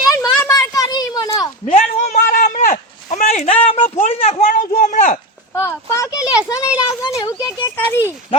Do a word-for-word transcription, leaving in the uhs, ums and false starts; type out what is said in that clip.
માર માર કરી મને. મેન હું મારા હમણાં હમણાં એના હમણાં ફોડી નાખવાનો છું હમણાં. હા, પાવ કે લેસન નહીં લાવતો ને એવું કે કે કરી.